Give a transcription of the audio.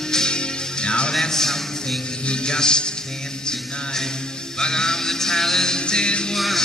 Now that's something he just can't deny. But I'm the talented one.